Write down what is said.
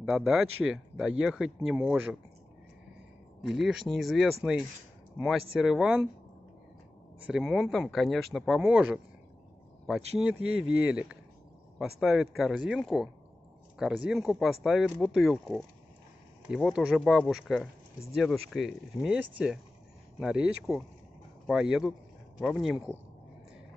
До дачи доехать не может. И лишь неизвестный мастер Иван с ремонтом, конечно, поможет. Починит ей велик, поставит корзинку, в корзинку поставит бутылку. И вот уже бабушка с дедушкой вместе на речку поедут в обнимку.